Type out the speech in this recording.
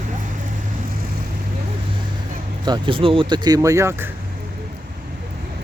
Так, і знову такий маяк.